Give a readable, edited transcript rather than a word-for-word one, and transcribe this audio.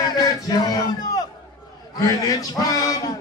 Get you. Greenwich Farm.